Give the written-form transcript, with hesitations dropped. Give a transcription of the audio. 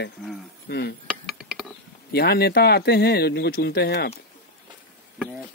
हाँ। यहाँ नेता आते हैं जिनको चुनते हैं आप?